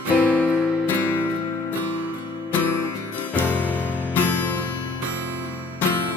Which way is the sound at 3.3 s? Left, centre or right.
Left.